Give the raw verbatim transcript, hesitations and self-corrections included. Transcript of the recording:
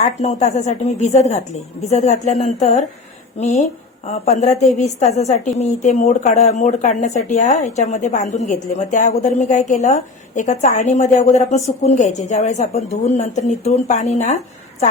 आठ नऊ तासासाठी मी भिजत घातले. भिजत घातल्यानंतर मी पंधरा ते वीस तासासाठी मी इथे मोड काढ मोड काढण्यासाठी या याच्यामध्ये बांधून घेतले. मग त्या अगोदर मी काय केलं, एका चाळणीमध्ये अगोदर आपण सुकून घ्यायचे. ज्यावेळेस आपण धुवून नंतर निथळून पाणी ना.